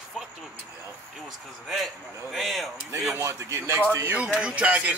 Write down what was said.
Fucked with me. It was because of that. Like, damn. You nigga wanted to get next to you. You try to get